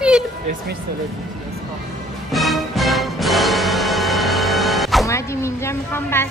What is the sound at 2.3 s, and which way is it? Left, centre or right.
Music, centre.